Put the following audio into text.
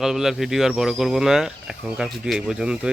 সকালবেলার ভিডিও আর বড় করব না, এখনকার ভিডিও এই পর্যন্তই।